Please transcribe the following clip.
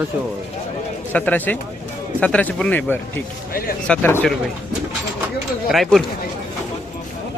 1700, 1700 पूर्ण आहे. बरं, ठीक आहे. 1700 रुपये. रायपूर.